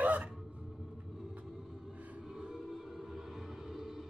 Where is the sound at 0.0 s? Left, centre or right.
Right.